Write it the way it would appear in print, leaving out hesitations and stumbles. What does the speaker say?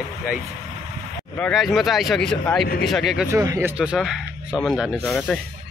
Guys. र guys म चाहिँ आइपुगिसकेको छु। यस्तो छ सामान झार्ने जग्गा चाहिँ।